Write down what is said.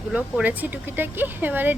এগুলো করেছি টুকিটাকি। এবারে।